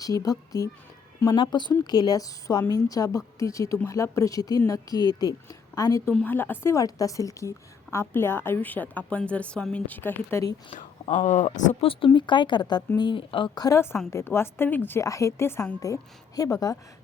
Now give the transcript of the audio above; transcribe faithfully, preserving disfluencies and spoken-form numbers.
भक्ती मनापासून केल्यास स्वामींच्या भक्तीची तुम्हाला प्रचिती नक्की येते. आणि तुम्हाला असे वाटत असेल की आपल्या आयुष्यात आपण जर स्वामींची काहीतरी, सपोज तुम्ही काय करतात, मी खरं सांगते, वास्तविक जे आहे ते सांगते. हे बघा.